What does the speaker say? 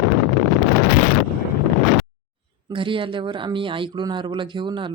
घरी आल्यावर आम्ही आईकडून आरवला घेऊन आलो.